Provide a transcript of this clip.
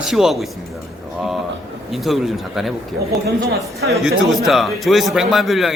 아쉬워하고 있습니다. 그래서 인터뷰를 좀 잠깐 해볼게요. 현성아 스타. 유튜브 스타 조회수 100만 뷰량.